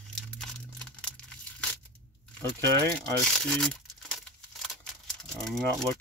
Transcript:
Okay, I see. I'm not looking.